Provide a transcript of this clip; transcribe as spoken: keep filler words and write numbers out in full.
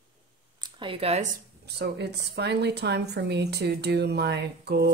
Hi you guys. So it's finally time for me to do my goal.